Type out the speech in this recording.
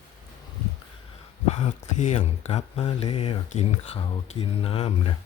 พักเที่ยงกลับมาแล้ว กินข้าวกินน้ำแล้ว